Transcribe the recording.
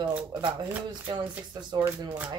About who's feeling Six of Swords and why.